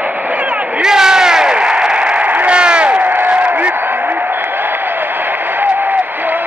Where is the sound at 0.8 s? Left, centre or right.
Centre; by 3.7 s right.